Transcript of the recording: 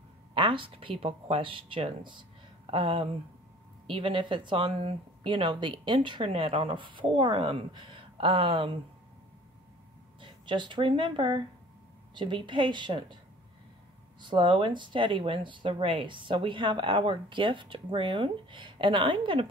Ask people questions, even if it's on, you know, the internet, on a forum. Just remember to be patient. Slow and steady wins the race. So we have our gift rune, and I'm going to